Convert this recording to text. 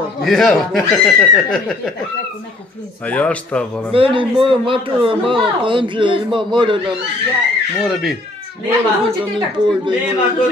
Jel? A ja šta, bolan? Meni moja matora malo penzije ima, more da... Mora biti. Mora biti da mi pojde. Nema.